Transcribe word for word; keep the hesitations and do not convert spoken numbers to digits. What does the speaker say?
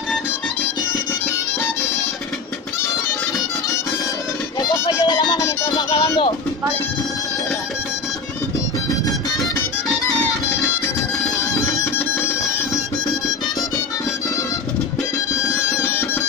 Te cojo yo de la mano mientras vas grabando. Vale. Venga.